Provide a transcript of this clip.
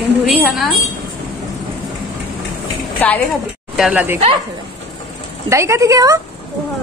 भूरी है ना, काय देखा, डर ला देखा। दाई कति गे हो?